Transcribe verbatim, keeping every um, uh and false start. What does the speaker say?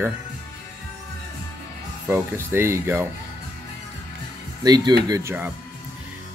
Focus. There you go. They do a good job.